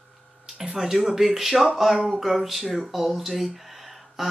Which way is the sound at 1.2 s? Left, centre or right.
Centre.